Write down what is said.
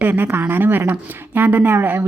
എന്നെ കാണാനും വരണം. ഞാൻ തന്നെ അവളെ.